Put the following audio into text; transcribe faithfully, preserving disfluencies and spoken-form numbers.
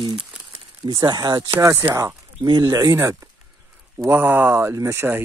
مساحات شاسعة من العنب والمشاهد.